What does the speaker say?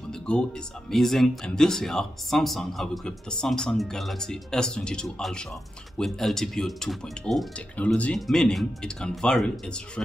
On the go is amazing. And this year, Samsung have equipped the Samsung Galaxy S22 Ultra with LTPO 2.0 technology, meaning it can vary its refresh